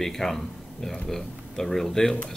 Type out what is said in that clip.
Become the real deal.